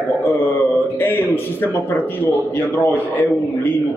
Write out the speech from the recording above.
È un sistema operativo di Android, è un Linux.